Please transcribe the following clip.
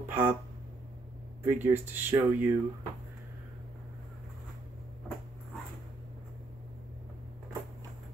Pop figures to show you.